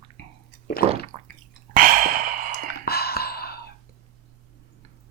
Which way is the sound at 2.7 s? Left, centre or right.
Left.